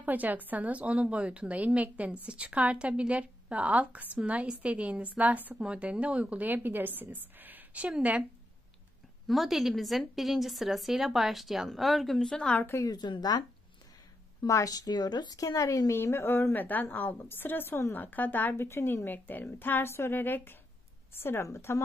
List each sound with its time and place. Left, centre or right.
0.0 s speech: right
9.3 s a woman's voice: centre
12.3 s a woman's voice: centre
12.8 s a woman's voice: left
14.4 s a woman's voice: left
16.0 s a woman's voice: left
18.6 s a woman's voice: left
19.0 s a woman's voice: left